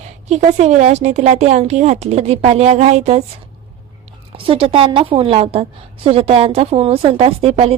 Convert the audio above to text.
की कसे विराजने तिला ती अंगठी घातली. तर दीपाली या घाईतच सुजाता यांना फोन लावतात. सुजाता यांचा फोन उचलताच दीपाली.